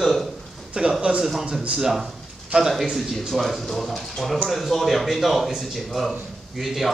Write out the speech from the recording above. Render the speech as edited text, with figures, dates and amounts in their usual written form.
这个二次方程式啊，它的 x 解出来是多少？我能不能说两边都有 x 减2约掉？